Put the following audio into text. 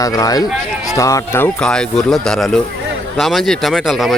Royal start now. కాయగూరల ధరలు. రామాంజీ, టమాటాలు రామాంజీ.